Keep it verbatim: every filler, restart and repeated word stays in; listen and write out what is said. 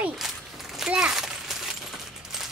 Black.